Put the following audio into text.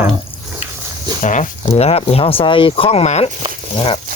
อันนี้นะครับนี่เขาใส่ข้องหมันนะครับ